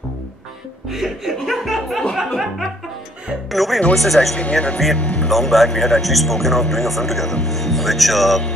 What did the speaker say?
Nobody knows this actually. Me and Ranveer, long back, we had actually spoken of doing a film together, which